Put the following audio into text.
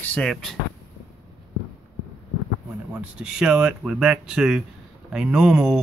Except when it wants to show it, we're back to a normal.